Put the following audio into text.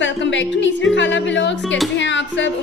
Welcome back to Nisar Khala vlogs. कैसे हैं आप सब?